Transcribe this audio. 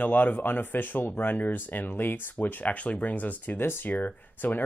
A lot of unofficial renders and leaks, which actually brings us to this year. So in